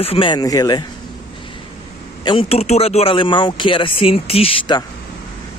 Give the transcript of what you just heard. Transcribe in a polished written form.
Mengele. É um torturador alemão que era cientista.